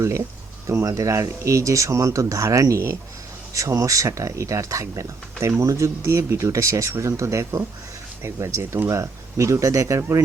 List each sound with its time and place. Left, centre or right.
0.9 s speech: right